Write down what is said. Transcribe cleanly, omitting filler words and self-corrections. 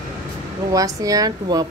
Luasnya